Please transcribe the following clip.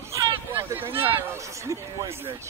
Не догоняю, он что слепой, блядь.